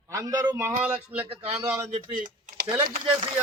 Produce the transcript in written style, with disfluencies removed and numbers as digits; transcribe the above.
అందరూ మహాలక్ష్మి లెక్క కానరాలని చెప్పి సెలెక్ట్ చేసి.